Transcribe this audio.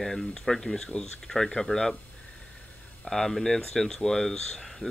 And Fartington Musical is try to cover it up. An instance was